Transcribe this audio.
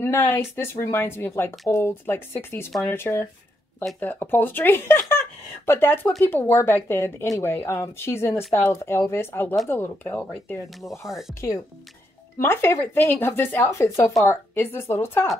Nice. This reminds me of like old, like 60s furniture, like the upholstery. But that's what people wore back then. Anyway, she's in the style of Elvis. I love the little bell right there and the little heart. Cute. My favorite thing of this outfit so far is this little top.